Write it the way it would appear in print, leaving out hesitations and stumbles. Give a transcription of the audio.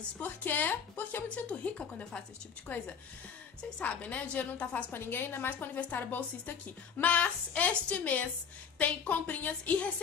Por quê? Porque eu me sinto rica quando eu faço esse tipo de coisa. Vocês sabem, né? O dinheiro não tá fácil pra ninguém, ainda mais pra universitário bolsista aqui. Mas este mês tem comprinhas e